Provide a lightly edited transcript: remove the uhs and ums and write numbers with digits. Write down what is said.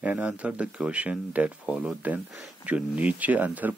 And answer the question that follow. Then जो नीचे answer.